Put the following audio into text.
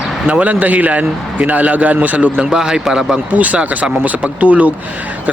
Na walang dahilan, inaalagaan mo sa loob ng bahay para bang pusa, kasama mo sa pagtulog,